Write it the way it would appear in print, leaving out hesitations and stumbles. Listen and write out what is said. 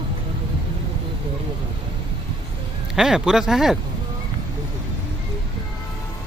है पूरा शहर।